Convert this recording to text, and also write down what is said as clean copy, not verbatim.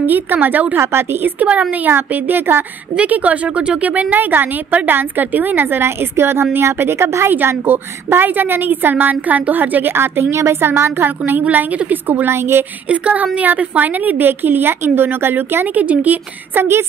संगीत का मजा उठा पाती। इसके बाद हमने यहाँ पे देखा विकी कौशल को, जो कि अपने नए गाने पर डांस करते हुए नजर आए। इसके बाद हमने यहाँ पे देखा भाईजान को। भाईजान यानी कि सलमान खान तो हर जगह आते ही हैं भाई, सलमान खान को नहीं बुलाएंगे तो किसको बुलाएंगे। इसके बाद हमने यहाँ पे फाइनली देख ही लिया इन दोनों का लुक, यानी कि जिनकी संगीत।